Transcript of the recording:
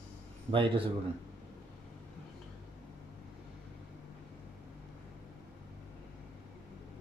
ভাই, এটা ছবি উঠেন।